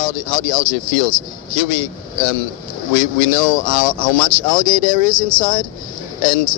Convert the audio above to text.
How the algae feels. Here we know how much algae there is inside, and